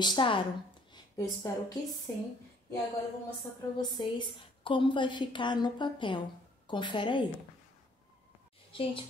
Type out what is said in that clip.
Gostaram? Eu espero que sim. E agora eu vou mostrar pra vocês como vai ficar no papel. Confere aí. Gente,